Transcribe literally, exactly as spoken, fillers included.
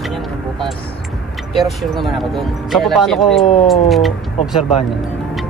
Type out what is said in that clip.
Niya mga bukas. Pero sure naman ako doon. So paano ko obserbahan yan?